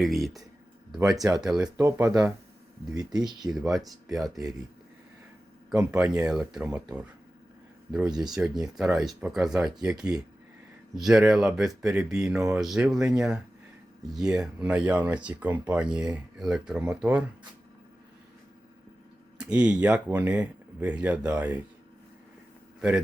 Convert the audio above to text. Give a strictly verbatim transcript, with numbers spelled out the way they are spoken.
Привіт! двадцяте листопада дві тисячі двадцять п'ятий рік. Компанія «Електромотор». Друзі, сьогодні стараюсь показати, які джерела безперебійного живлення є в наявності компанії «Електромотор» і як вони виглядають. Перед